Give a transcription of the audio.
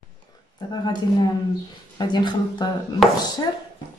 دابا غادي نخلط المقشر.